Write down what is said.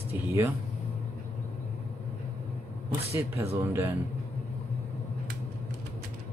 Ist die hier? Wo ist die Person denn?